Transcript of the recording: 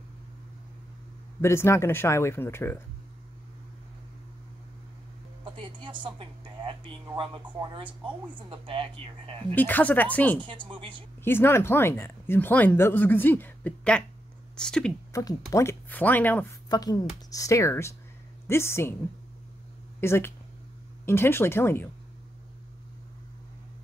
But it's not going to shy away from the truth. But the idea of something bad being around the corner is always in the back of your head. Because of that scene. Kids movies. He's not implying that. He's implying that was a good scene. But that stupid fucking blanket flying down the fucking stairs, this scene is like intentionally telling you.